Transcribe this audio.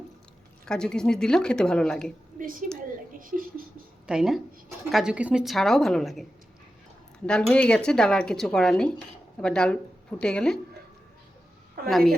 কাজু কিশমিশ দিলেও খেতে ভালো লাগে, বেশি ভালো লাগে, তাই না? কাজু কিশমিশ ছাড়াও ভালো লাগে। ডাল হয়ে গেছে, ডাল আর কিছু করার নেই। এবার ডাল ফুটে গেলে নামিয়ে।